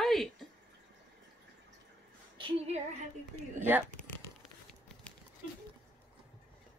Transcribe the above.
Right. Can you hear her heavy breathing? Yep.